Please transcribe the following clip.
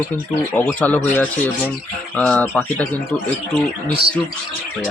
কিন্তু অগোছালো হয়ে আছে এবং পাখিটা কিন্তু একটু নিশ্চুপ হয়ে।